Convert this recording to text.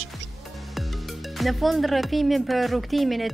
Në fund rrëfimin për rrugëtimin e.